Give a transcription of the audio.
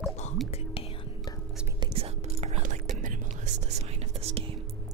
Clock and speed things up. I really like the minimalist design of this game.